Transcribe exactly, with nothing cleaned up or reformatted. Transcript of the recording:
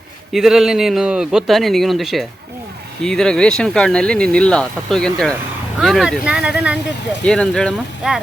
ಇದರಲ್ಲಿ ನೀನು ಗೊತ್ತಾ ನಿನಗೆ ಇನ್ನೊಂದು ವಿಷಯ? ಇದ್ರಾಗ ರೇಷನ್ ಕಾರ್ಡ್ನಲ್ಲಿ ನೀನು ಇಲ್ಲ, ಸತ್ತೋಗಿ ಅಂತ ಹೇಳ. ಏನು ಹೇಳ್ತೀವಿ? ನಾನು ಅದನ್ನ ಅಂದಿದ್ದೆ. ಏನಂದ್ರೆ ಹೇಳಮ್ಮ? ಯಾರು?